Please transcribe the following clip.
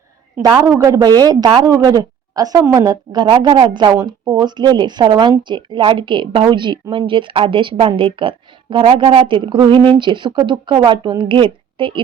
दार उघड बये, दार उघड असं म्हणत घराघरात जाऊन पोहोचलेले सर्वांचे लाडके भाऊजी म्हणजेच आदेश बांदेकर. घराघरातील गृहिणींचे सुखदुःख वाटून घेत ते.